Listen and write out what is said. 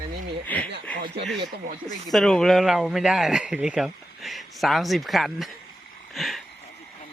อันนี้มีเนี่ยหอยเชอรี่ต้มหอยเชอรี่กิน สรุปแล้วเราไม่ได้อะไรเลยครับ30 คัน